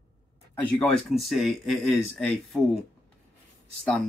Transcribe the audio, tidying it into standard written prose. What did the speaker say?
As you guys can see, it is a full stand.